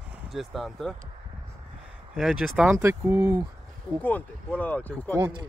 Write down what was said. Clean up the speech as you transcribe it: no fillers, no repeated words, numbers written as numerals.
Gestantă. Ea e gestantă cu Conte, cu ăla cu Conte.